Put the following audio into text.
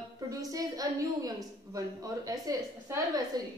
Produces a new young one, और ऐसे सर्व ऐसे।